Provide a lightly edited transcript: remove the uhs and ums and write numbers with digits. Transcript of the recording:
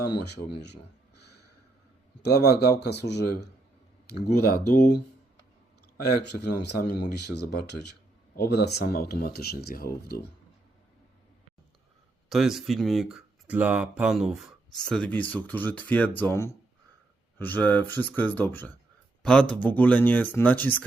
Samo się obniżyło. Prawa gałka służy góra, dół, a jak przed chwilą sami mogliście zobaczyć, obraz sam automatycznie zjechał w dół. To jest filmik dla panów z serwisu, którzy twierdzą, że wszystko jest dobrze. Pad w ogóle nie jest naciskany.